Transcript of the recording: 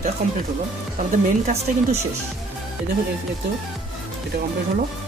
এটা কমপ্লিট হলো, আমাদের মেন কাজটা কিন্তু শেষ। এই দেখুন, এই তো এটা কমপ্লিট হলো।